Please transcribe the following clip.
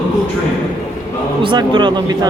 Uzak duralım bir tane.